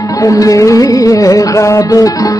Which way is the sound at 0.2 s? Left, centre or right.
Left.